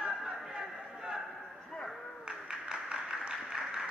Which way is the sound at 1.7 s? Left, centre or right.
Centre.